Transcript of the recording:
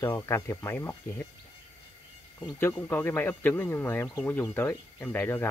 Cho can thiệp máy móc gì hết. Cũng trước cũng có cái máy ấp trứng nhưng mà em không có dùng tới, em để cho gà.